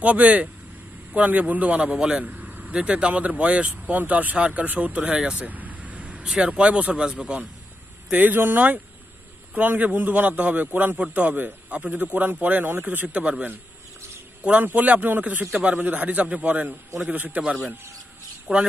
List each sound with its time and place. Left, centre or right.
0.0 s a man's voice: right
2.2 s vehicle: right
2.7 s a man's voice: centre
5.5 s speech: right
8.1 s a man's voice: right
18.5 s speech: right